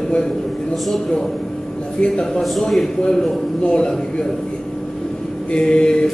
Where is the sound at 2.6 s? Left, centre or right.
Centre.